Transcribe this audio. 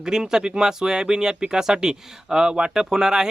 अग्रिमचा पीक विमा सोयाबीन या पिकासाठी वाटप होणार आहे.